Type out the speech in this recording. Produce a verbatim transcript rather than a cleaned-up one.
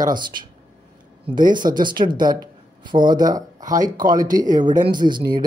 Arrest. They suggested that further high quality evidence is needed.